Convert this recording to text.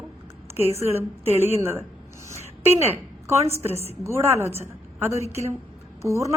കേസുകളും തെളിയുന്നത്. പിന്നെ കോൺസ്പിറസി, ഗൂഢാലോചന, അതൊരിക്കലും പൂർണ്ണ.